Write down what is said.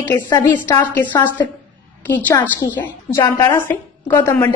के सभी स्टाफ के स्वास्थ्य की जांच की है। जामताड़ा से गौतम मंडल।